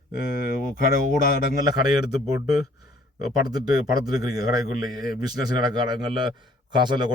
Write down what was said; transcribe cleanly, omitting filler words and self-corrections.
கடை ஓடாத இடங்களில் கடையை எடுத்து போட்டு படுத்துருக்கிறீங்க. கடைக்குள்ளேயே பிஸ்னஸ் நடக்கிற இடங்களில் காசில்.